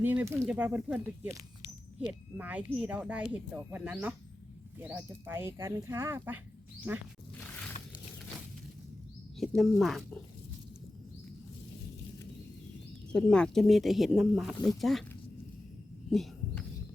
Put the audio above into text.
นี่แม่พึ่งจะพาเพื่อนๆไปเก็บ เห็ดไม้ที่เราได้เห็ดดอกวันนั้นเนาะ เดี๋ยวเราจะไปกันค่ะไปมา เห็ดน้ำหมาก ส่วนหมากจะมีแต่เห็ดน้ำหมากเลยจ้า นี่